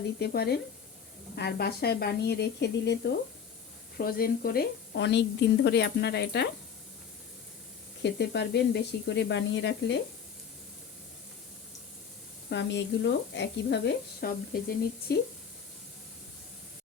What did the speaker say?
দিতে পারেন। আর বাসায় বানিয়ে রেখে দিলে তো ফ্রোজেন করে অনেক দিন ধরে আপনারা এটা খেতে পারবেন, বেশি করে বানিয়ে রাখলে। তো আমি এগুলো একইভাবে সব ভেজে নিচ্ছি।